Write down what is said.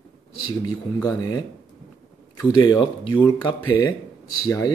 지금 이 공간에 교대역 뉴올 카페 지하.